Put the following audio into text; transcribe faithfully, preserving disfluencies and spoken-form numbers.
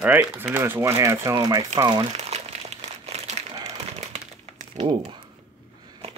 All right, so I'm doing this with one hand, I'm filming with my phone. Ooh.